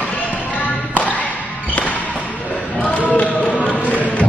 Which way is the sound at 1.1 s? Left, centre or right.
Left.